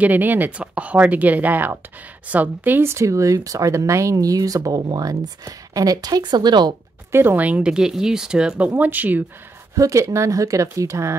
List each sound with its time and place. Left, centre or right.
0.0 s speech: right
2.9 s speech: right
7.1 s speech: right
7.3 s speech: right
7.7 s speech: centre; by 9.2 s right
9.8 s speech: right